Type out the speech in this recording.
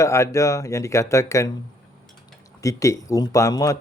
Ada yang dikatakan titik, umpama.